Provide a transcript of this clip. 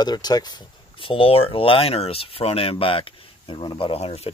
WeatherTech floor liners, front and back. They run about 150.